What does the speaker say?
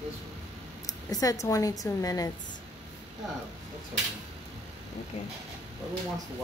This one. It said 22 minutes. Yeah, that's okay. Okay. Whoever wants to.